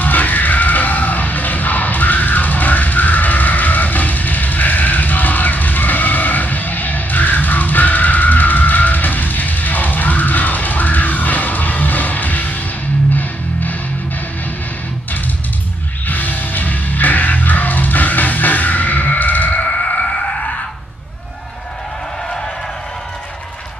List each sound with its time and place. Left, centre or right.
0.0 s music: left
16.1 s music: left